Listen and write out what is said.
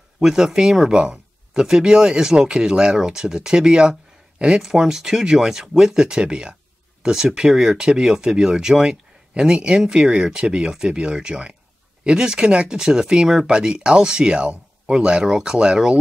With the femur bone. The fibula is located lateral to the tibia, and it forms two joints with the tibia, the superior tibiofibular joint and the inferior tibiofibular joint. It is connected to the femur by the LCL, or lateral collateral